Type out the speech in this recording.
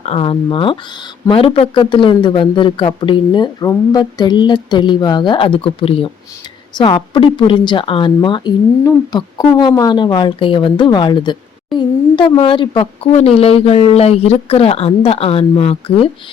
ஆன்மா மறுபக்கத்துலேருந்து வந்திருக்கு அப்படின்னு ரொம்ப தெள்ள தெளிவாக அதுக்கு புரியும். ஸோ அப்படி புரிஞ்ச ஆன்மா இன்னும் பக்குவமான வாழ்க்கையை வந்து வாழுது. இந்த மாதிரி பக்குவ நிலைகளில் இருக்கிற அந்த ஆன்மாக்கு